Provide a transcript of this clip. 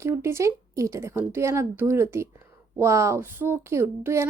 Cute design. এইটা দেখুন 2 আনা 2 রতি, wow so cute. 2 আনা।